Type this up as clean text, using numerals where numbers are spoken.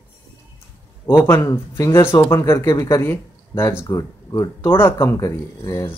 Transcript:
Open fingers open करके भी करिए, that's good, good. थोड़ा कम करिए।